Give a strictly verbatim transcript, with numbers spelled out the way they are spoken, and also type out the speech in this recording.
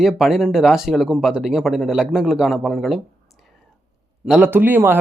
பன்னிரெண்டு ராசிகளுக்கும் பார்த்துட்டீங்க, பன்னிரெண்டு லக்னங்களுக்கான பலன்களும் நல்ல துல்லியமாக.